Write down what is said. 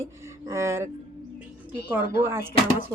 আর কি করব আজকে আমার।